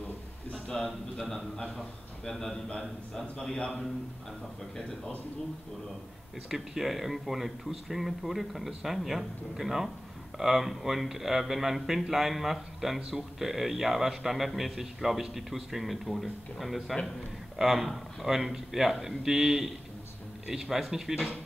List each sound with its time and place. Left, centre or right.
0.5 s a sound: centre
0.8 s a man's voice: centre
6.5 s speech: centre
20.7 s speech: centre